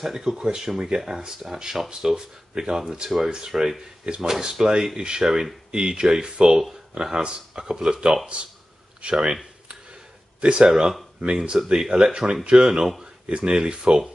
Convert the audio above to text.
Technical question we get asked at ShopStuff regarding the 203 is my display is showing EJ full and it has a couple of dots showing. This error means that the electronic journal is nearly full.